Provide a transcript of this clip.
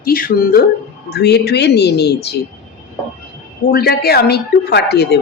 কি সুন্দর ধুয়ে টুয়ে নিয়ে নিয়েছি। কুলটাকে আমি একটু ফাটিয়ে দেব।